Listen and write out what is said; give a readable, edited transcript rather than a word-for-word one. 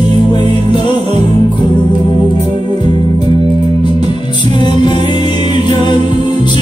为冷酷，却没人知。